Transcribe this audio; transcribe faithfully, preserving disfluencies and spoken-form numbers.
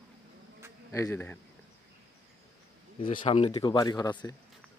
এই যে দেখেন, এই যে সামনের দিকেও বাড়িঘর আছে।